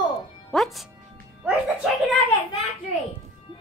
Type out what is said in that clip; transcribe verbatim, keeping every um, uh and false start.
What? Where's the chicken nugget factory?